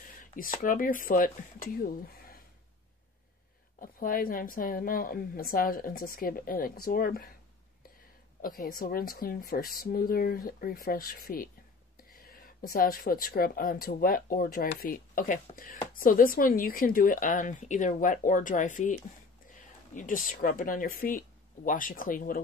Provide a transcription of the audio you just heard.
You scrub your foot. Do you apply enzyme amount, massage into skin and absorb. Okay, so rinse clean for smoother, refresh feet. Massage foot scrub onto wet or dry feet. Okay, so this one you can do it on either wet or dry feet. You just scrub it on your feet, wash it clean with a